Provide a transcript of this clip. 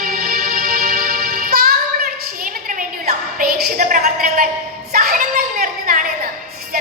പാവങ്ങളുടെ ക്ഷേമത്തിന് വേണ്ടിയുള്ള പ്രേക്ഷിത പ്രവർത്തനങ്ങൾ സഹനങ്ങൾ നിറഞ്ഞതാണെന്ന് സിസ്റ്റർ.